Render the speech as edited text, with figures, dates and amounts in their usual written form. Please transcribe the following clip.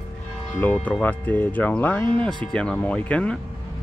Lo trovate già online, si chiama Mohican.